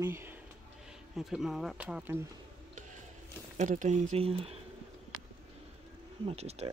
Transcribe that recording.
And put my laptop and other things in. How much is that?